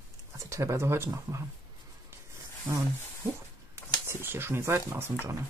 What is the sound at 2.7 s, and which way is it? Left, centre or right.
Speech, right.